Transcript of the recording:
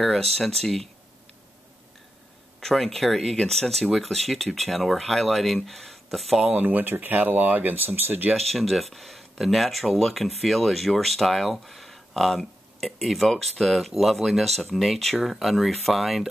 Troy and Kara Egan Scentsy Wickless YouTube channel. We're highlighting the fall and winter catalog and some suggestions if the natural look and feel is your style. Evokes the loveliness of nature, unrefined,